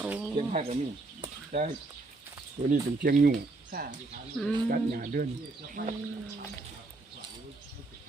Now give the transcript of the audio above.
เคียงไทยก็มีแต่ตัวนี้เป็นเคียงยู่ ค่ะ ตัดหญ้าเดิน